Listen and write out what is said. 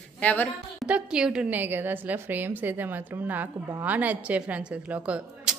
ఎవరు ఎంత క్యూట్ ఉన్నాయి కదా అసలు ఫ్రేమ్స్ అయితే మాత్రం నాకు బాగా నచ్చాయి ఫ్రెండ్స్. అసలు ఒక